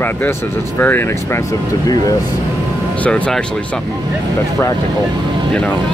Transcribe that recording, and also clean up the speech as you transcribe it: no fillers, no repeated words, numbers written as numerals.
About this is it's very inexpensive to do this, so it's actually something that's practical, you know.